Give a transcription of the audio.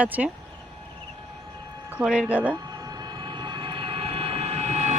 আছে খড়ের গাদা।